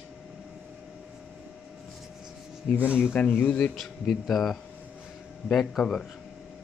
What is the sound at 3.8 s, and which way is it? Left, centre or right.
Speech, centre.